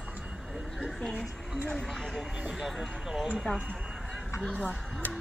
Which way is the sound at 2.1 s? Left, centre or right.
Centre.